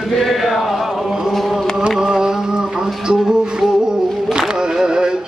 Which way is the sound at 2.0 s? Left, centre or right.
Centre.